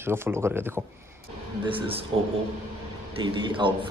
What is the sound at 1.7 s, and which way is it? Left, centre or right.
Speech, centre.